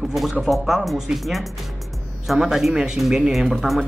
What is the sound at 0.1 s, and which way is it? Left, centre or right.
A man's voice, centre.